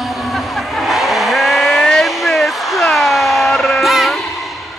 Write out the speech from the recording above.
Hey, Miss Carter.